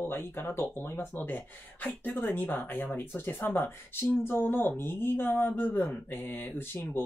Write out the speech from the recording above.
がいいかなと思いますので、はい。ということで2番、誤り。そして3番、心臓の右側部分、右心房、